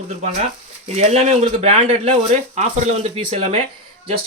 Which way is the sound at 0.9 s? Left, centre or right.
Right.